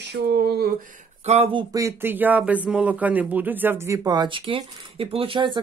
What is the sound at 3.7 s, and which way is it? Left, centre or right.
Speech, right.